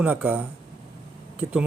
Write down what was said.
नका की.